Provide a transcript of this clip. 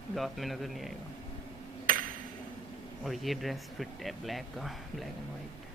रात में नज़र नहीं आएगा। और ये ड्रेस फिट है ब्लैक का, black and white.